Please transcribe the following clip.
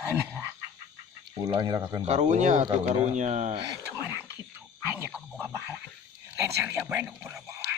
Ulah nyilakakeun batur. Karunya atuh karunya. Cuma kitu, aing ge kudu boga balad. Lain saria bae nu kudu bawa.